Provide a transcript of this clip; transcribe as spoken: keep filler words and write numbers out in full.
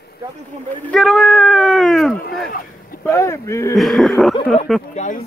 Got this one, baby. Get him in! Baby! Guys,